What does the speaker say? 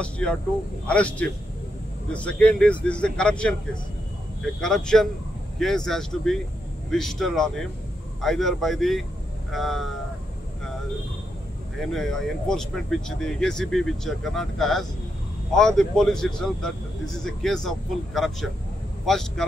First, you have to arrest him. The second is, this is a corruption case. A corruption case has to be registered on him, either by the enforcement which the ACB which Karnataka has, or the police itself, that this is a case of full corruption. First,